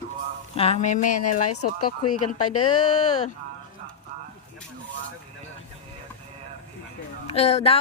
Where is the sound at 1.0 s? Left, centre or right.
Left.